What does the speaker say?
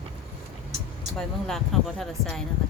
ใบเมืองรักเขาก็ทัดใส่นะคะ